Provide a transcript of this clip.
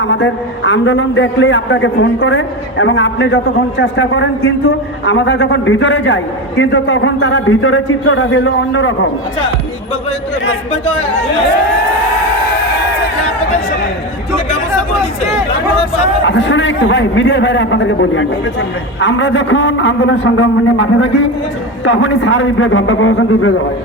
আমাদের আন্দোলন দেখলেই আপনাকে ফোন করে এবং আপনি যতক্ষণ চেষ্টা করেন, কিন্তু আমরা যখন ভিতরে যাই কিন্তু তখন তারা ভিতরে চিত্রটা দিল অন্যরকম। আচ্ছা, ইকবাল ভাই তো, মাসুদ ভাই তো আপনাকে ব্যবস্থা করে দিচ্ছে। আচ্ছা শুনে একটু ভাই, মিডিয়ার বাইরে আপনাদেরকে বলি, আমরা যখন আন্দোলন সংগ্রাম নিয়ে মাঠে থাকি তখনই স্যার বিব্রত হন বা প্রশাসন বিব্রত হয়।